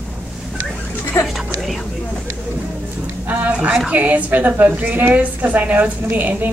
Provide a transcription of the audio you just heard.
I'm curious for the book readers, because I know it's going to be ending.